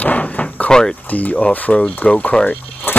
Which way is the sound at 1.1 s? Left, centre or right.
Left.